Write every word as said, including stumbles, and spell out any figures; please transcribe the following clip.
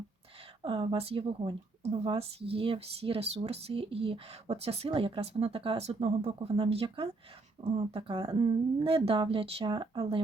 У вас є вогонь, у вас є всі ресурси, і оця сила якраз вона така, з одного боку, вона м'яка, така не давляча, але